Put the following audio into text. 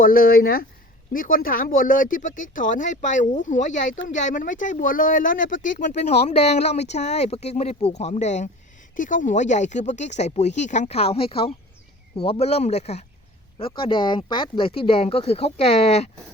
เลยนะ มีคนถามบัวเลยที่ป้ากิ๊กถอนให้ไปโอ้โหหัวใหญ่ต้นใหญ่มันไม่ใช่บัวเลยแล้วเนี่ยป้ากิ๊กมันเป็นหอมแดงแล้วไม่ใช่ป้ากิ๊กไม่ได้ปลูกหอมแดง ที่เขาหัวใหญ่คือป้ากิ๊กใส่ปุ๋ยขี้ค้างคาวให้เขา หัวเบิ่มเลยค่ะ แล้วก็แดงแป๊ดเลยที่แดงก็คือเขาแก่